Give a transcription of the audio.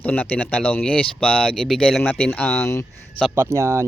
Natin na talong. Yes, pag ibigay lang natin ang sapat niya.